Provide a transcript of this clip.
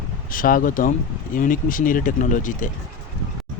স্বাগতম unique machinery টেকনোলজিতে।